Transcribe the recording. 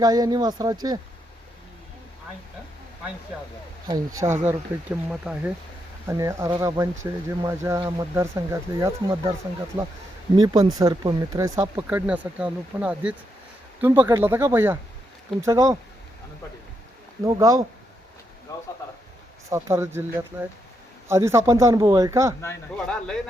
गाय आणि वासराचे? 80,000. 80,000 रुपये किंमत आहे. आणि आराराबांचे जे माझ्या मतदारसंघातले, याच मतदारसंघातला मी पण सर्पमित्र आहे. साप पकडण्यासाठी आलो, पण आधीच तुम्ही पकडला होता का भैया? तुमचं गाव? नो गाव? गाव सातारा. सातारा जिल्ह्यातला आहे. आधी सापांचा अनुभव आहे का? नाही. थोडा लय.